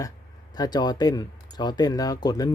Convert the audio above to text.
ถ้าจอเต้นแล้วกดแล้ว